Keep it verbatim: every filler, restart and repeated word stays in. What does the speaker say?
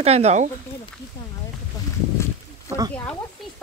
Cayendo agua. Porque se los quitan a veces. Porque agua sí.